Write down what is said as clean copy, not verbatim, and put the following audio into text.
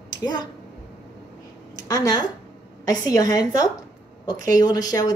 Yeah. Anna, I see your hands up. Okay, you want to share with